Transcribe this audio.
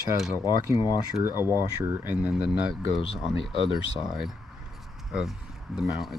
Has a locking washer, a washer, and then the nut goes on the other side of the mount.